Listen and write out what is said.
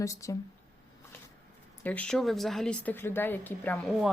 Якщо ви взагалі з тих людей, які прям, о,